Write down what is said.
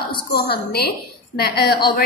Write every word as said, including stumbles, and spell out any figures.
उसको हमने ओवर।